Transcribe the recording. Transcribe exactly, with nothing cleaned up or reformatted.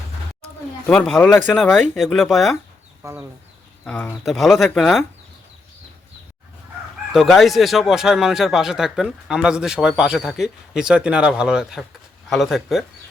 তোমার ভালো লাগছে না ভাই এগুলো পায়া? ভালো লাগে। আহ, তা ভালো থাকবে না। তো গাইস, এসব অসহায় মানুষের পাশে থাকবেন। আমরা যদি সবাই পাশে থাকি, নিশ্চয় তিনারা ভালো থাক ভালো থাকবে।